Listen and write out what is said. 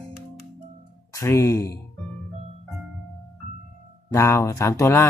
three ดาวสามตัวล่าง